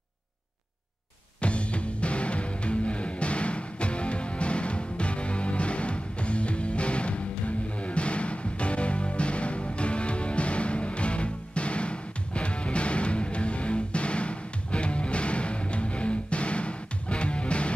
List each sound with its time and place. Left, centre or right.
1.4 s music: left